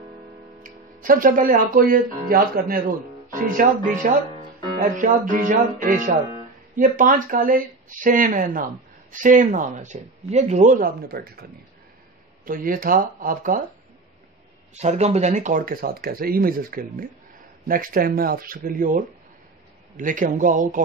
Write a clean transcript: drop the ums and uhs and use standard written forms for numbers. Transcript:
सबसे पहले आपको ये याद करने हैं रोज, C sharp, D sharp, F sharp, G sharp, A sharp, ये पांच काले सेम है नाम, सेम नाम है, सेम। ये रोज आपने प्रैक्टिस करनी है। तो ये था आपका सरगम बजानी कॉर्ड के साथ कैसे E major scale में। नेक्स्ट टाइम मैं आपके लिए और लेके आऊंगा और।